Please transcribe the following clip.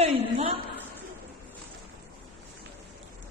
Øynene.